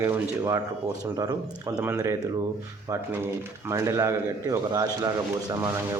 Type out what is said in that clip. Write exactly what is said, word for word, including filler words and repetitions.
ఉంచి వాటర్ పోస్తుంటారు. కొంతమంది రైతులు వాటిని మండలాగా కట్టి ఒక రాశిలాగా పోసి సమానంగా.